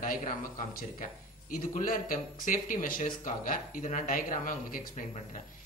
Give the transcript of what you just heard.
டயக்ராமை காமிச்சிருக்கேன். இதுக்குள்ளே இருக்க சேஃப்டி மெஷர்ஸ்க்காக இதை நான் டயக்ராமை உங்களுக்கு எக்ஸ்பிளைன் பண்ணுறேன்.